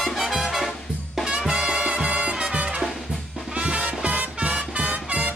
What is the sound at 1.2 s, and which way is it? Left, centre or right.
Music, centre.